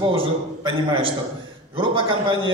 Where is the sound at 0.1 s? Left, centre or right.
Centre.